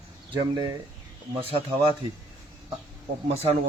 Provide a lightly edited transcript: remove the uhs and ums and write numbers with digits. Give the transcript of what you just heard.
જેમને મસા થવાથી મસાનું.